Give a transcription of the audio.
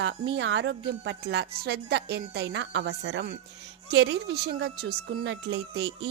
మీ ఆరోగ్యం పట్ల శ్రద్ధ ఎంతైనా అవసరం. కెరీర్ విషయంగా చూసుకున్నట్లయితే ఈ